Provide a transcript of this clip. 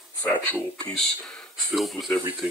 Factual piece filled with everything.